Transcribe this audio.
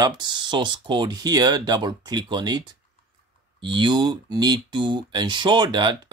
Source code here, double click on it. You need to ensure that